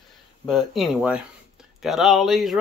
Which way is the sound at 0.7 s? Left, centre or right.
Centre.